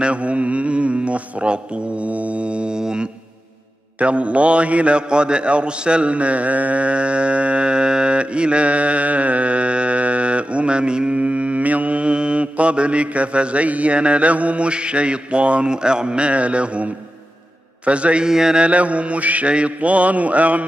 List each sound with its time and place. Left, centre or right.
0.0 s mantra: right
4.0 s a man's voice: right
17.8 s mantra: right
18.2 s mantra: centre
18.6 s mantra: right